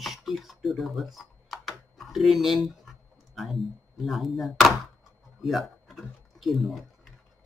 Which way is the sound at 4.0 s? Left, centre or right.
Centre.